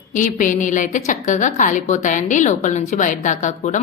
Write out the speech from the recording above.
ఈ పేనీలు అయితే చక్కగా కాలిపోతాయండి, లోపల నుంచి బయట దాకా కూడా.